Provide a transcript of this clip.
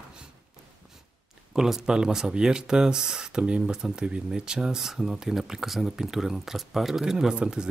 Con las palmas abiertas, también bastante bien hechas, no tiene aplicación de pintura en otras partes, pero tiene bastantes.